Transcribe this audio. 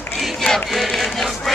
He kept it in the